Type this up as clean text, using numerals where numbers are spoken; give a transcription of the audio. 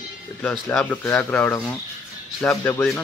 ఇట్లా స్లాబ్లో క్రాక్ రావడము, స్లాబ్ దెబ్బతిన.